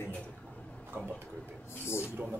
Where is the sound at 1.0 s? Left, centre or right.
Right.